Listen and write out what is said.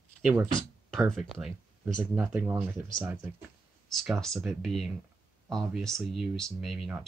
It works perfectly. There's like nothing wrong with it besides like scuffs of it being obviously used and maybe not.